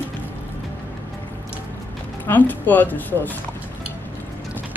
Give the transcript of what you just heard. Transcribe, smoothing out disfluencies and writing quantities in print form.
I want to pour out the sauce.